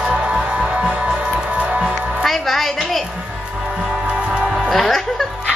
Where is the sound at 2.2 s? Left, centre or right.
Centre.